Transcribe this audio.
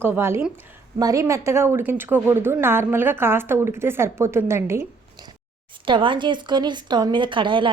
మరీ మెత్తగా ఉడికించుకోకూడదు, నార్మల్గా కాస్త ఉడికితే సరిపోతుందండి. స్టవ్ ఆన్ చేసుకొని స్టవ్ మీద కడాయిలా.